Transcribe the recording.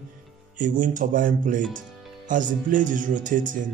a wind turbine blade. As the blade is rotating,